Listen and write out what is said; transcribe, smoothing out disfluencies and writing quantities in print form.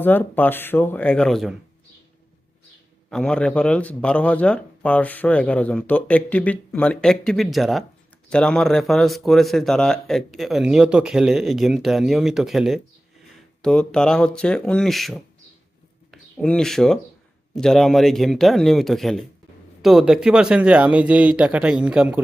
511 জন। আমার রেফারেন্স 12,511 জন। তো অ্যাক্টিভিট মানে অ্যাক্টিভিট যারা যারা আমার রেফারেন্স করেছে, তারা নিয়ত খেলে, এই গেমটা নিয়মিত খেলে, তো তারা হচ্ছে 1900 যারা আমার এই গেমটা নিয়মিত খেলে। তো দেখতে পাচ্ছেন যে আমি যেই টাকাটা ইনকাম।